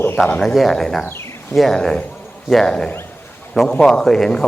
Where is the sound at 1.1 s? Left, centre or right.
Left.